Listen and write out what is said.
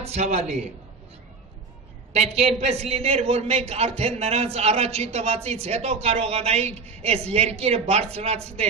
Ցավալի է։ Պետք է այնպես լիներ, որ մենք արդեն նրանց առաջի տվածից հետո կարողանայինք այս երկիրը բարձրացնել։